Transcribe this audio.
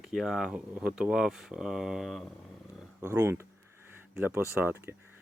Я готував ґрунт для посадки.